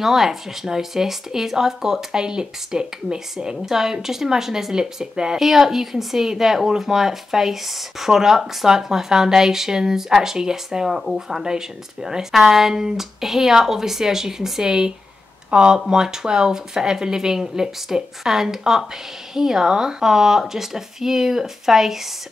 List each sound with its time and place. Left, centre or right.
0.0 s speech: centre
5.4 s speech: centre